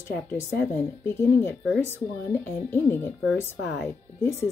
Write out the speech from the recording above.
Chapter 7, beginning at verse 1 and ending at verse 5. This is